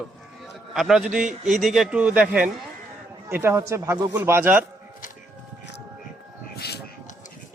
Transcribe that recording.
আপনারা যদি এই দিকে একটু দেখেন, এটা হচ্ছে ভাগ্যকুল বাজার।